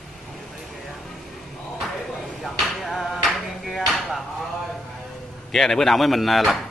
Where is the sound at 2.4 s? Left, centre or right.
Centre.